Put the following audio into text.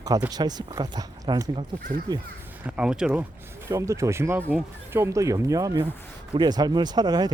가득 차 있을 것 같다라는 생각도 들고요. 아무쪼록 좀 더 조심하고 좀 더 염려하며 우리의 삶을 살아가야.